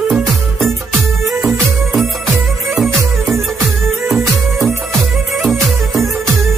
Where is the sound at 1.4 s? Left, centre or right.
Right.